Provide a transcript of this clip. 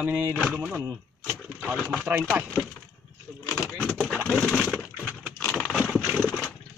Kami ni Lolo mo nun, halos mag 30 eh. Sobrang laki. Laki.